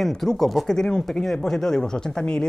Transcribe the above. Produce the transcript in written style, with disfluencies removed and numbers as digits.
Truco? Porque tienen un pequeño depósito de unos 80 ml.